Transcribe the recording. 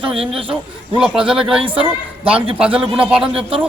ఏం చేసావు ఊళ్ళో ప్రజలే గ్రహిస్తారు, దానికి ప్రజలు గుణపాఠం చెప్తారు.